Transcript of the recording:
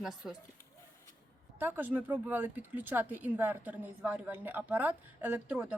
Насосів. Також ми пробували підключати інверторний зварювальний апарат електродом.